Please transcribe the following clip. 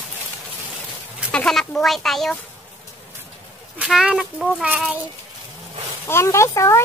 Naghanap buhay tayo. Hanap buhay. Ayan guys, oh.